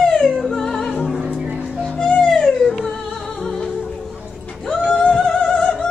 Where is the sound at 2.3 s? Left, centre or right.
Centre.